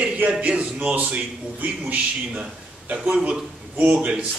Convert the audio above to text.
Я безносый, увы, мужчина. Такой вот Гоголь.